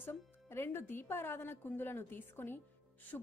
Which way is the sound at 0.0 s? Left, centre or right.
Left.